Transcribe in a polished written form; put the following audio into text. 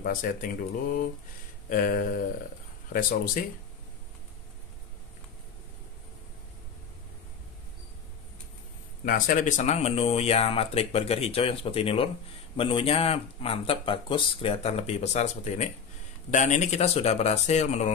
Coba setting dulu resolusi. Nah, saya lebih senang menu yang Matrix Burger hijau yang seperti ini, lur. Menunya mantap, bagus, kelihatan lebih besar seperti ini. Dan ini kita sudah berhasil menurunkan.